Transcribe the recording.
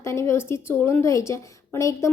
हाताने व्यवस्थित चोळून धुवायच्या, पण एकदम.